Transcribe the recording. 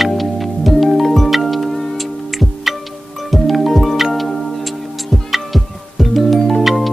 (no speech)